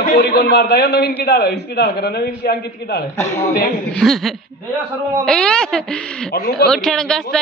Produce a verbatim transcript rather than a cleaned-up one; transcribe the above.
पूरी कौन मारता है? नवीन की डाल, इसकी डाल करा, नवीन की अंकित की डाल। उठण।